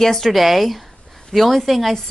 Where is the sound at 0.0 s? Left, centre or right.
Centre.